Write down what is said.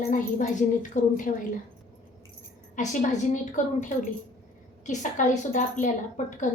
नाही भाजी नीट करून ठेवायला. अशी भाजी नीट करून ठेवली की सकाळीसुद्धा आपल्याला पटकन.